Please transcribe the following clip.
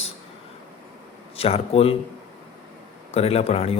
Charcoal કરેલા પ્રાણીઓ.